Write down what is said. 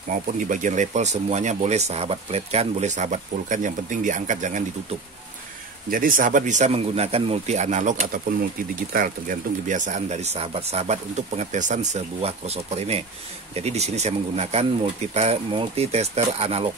Maupun di bagian level semuanya boleh sahabat flatkan, boleh sahabat fullkan, yang penting diangkat, jangan ditutup. Jadi sahabat bisa menggunakan multi analog ataupun multi digital, tergantung kebiasaan dari sahabat-sahabat untuk pengetesan sebuah crossover ini. Jadi di sini saya menggunakan multi tester analog.